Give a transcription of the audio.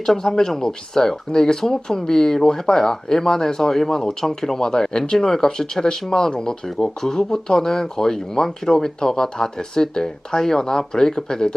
1.3배 정도 비싸요. 근데 이게 소모품비로 해봐야 1만에서 1만 5천 킬로마다 엔진오일 값이 최대 10만원 정도 들고, 그 후부터는 거의 6만 킬로미터가 다 됐을 때 타이어나 브레이크 패드들